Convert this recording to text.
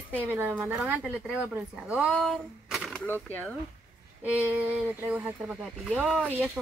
Me lo mandaron antes, le traigo el bronceador. Bloqueador. Le traigo esa crema que me pidió y esto.